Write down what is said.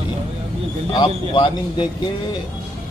आप वार्निंग दे के।